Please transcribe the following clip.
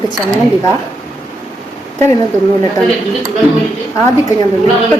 ചമ്മന്തി ഇതാ. ഇത്രയൊന്നും തിന്നൂല കേട്ടോ. ആദ്യമൊക്കെ ഞാൻ തിന്നു. ഇപ്പം.